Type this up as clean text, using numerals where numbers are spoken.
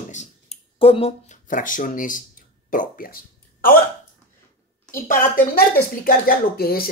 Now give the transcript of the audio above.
Como fracciones propias. Ahora, y para terminar de explicar ya lo que es